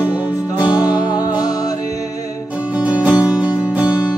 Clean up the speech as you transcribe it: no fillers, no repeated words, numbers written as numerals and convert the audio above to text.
Won't start it.